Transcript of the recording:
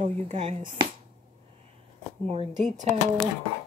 Show you guys more detail.